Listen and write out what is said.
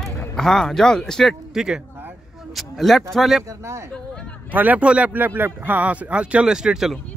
हाँ जाओ स्ट्रेट, ठीक है। लेफ्ट, थोड़ा लेफ्ट, थोड़ा लेफ्ट हो, left left left. हाँ हाँ हाँ चलो स्ट्रेट चलो।